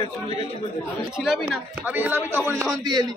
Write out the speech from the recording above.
ছিলামই না, আমি এলামই তখন যখন তুই এলি।